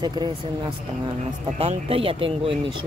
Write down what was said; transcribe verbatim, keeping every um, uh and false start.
Se crecen hasta, hasta tanta, ya tengo en mis.